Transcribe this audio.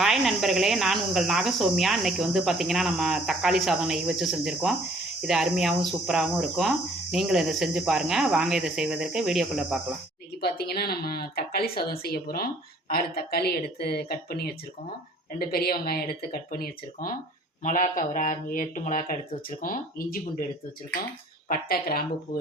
Hi நண்பர்களே, நான் உங்கள் நாகசோமியா. இன்றைக்கி வந்து பார்த்திங்கன்னா நம்ம தக்காளி சாதம் நெய் வச்சு செஞ்சுருக்கோம். இது அருமையாகவும் சூப்பராகவும் இருக்கும். நீங்களும் இதை செஞ்சு பாருங்கள். வாங்க இதை செய்வதற்கு வீடியோக்குள்ளே பார்க்கலாம். இன்றைக்கி பார்த்திங்கன்னா நம்ம தக்காளி சாதம் செய்ய போகிறோம். 6 தக்காளி எடுத்து கட் பண்ணி வச்சுருக்கோம். 2 பெரிய வெங்காயம் எடுத்து கட் பண்ணி வச்சுருக்கோம். மிளகாக்கா ஒரு 6-8 மிளகாக்கா எடுத்து வச்சுருக்கோம். இஞ்சி பூண்டு எடுத்து வச்சுருக்கோம். பட்டை கிராம்பு பூ.